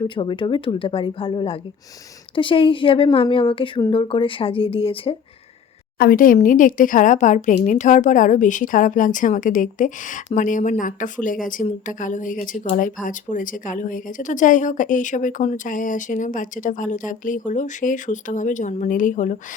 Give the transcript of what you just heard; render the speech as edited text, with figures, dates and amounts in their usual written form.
ছবি টবি তুলতে পারি, ভালো লাগে। তো সেই হিসাবে মামি আমাকে সুন্দর করে সাজিয়ে দিয়েছে। আমি তো এমনিই দেখতে খারাপ, আর প্রেগনেন্ট হওয়ার পর আরও বেশি খারাপ লাগছে আমাকে দেখতে। মানে আমার নাকটা ফুলে গেছে, মুখটা কালো হয়ে গেছে, গলায় ভাঁজ পড়েছে, কালো হয়ে গেছে। তো যাই হোক, এইসবের কোনো যায় আসে না, বাচ্চাটা ভালো থাকলেই হলো, সে সুস্থভাবে জন্ম নিলেই হলো।